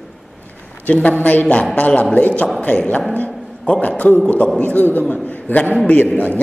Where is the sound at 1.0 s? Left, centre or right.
Left.